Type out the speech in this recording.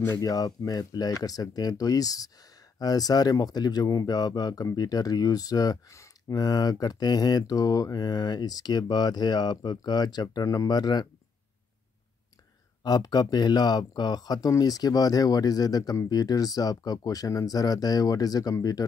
में भी आप में अप्लाई कर सकते हैं। तो इस सारे मुख्तलिफ़ जगहों पे आप कंप्यूटर यूज़ करते हैं। तो इसके बाद है आपका चैप्टर नंबर आपका पहला आपका ख़त्म। इसके बाद है what is the computers, आपका क्वेश्चन आंसर आता है। What is a computer?